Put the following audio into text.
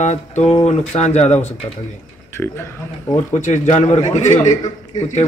तो नुकसान ज़्यादा हो सकता था जी। ठीक। और कुछ जानवर, कुछ कुत्ते।